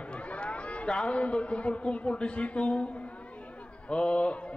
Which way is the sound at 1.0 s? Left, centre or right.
Left.